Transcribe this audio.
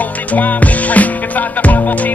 Holy wine we drink inside the bubble tea.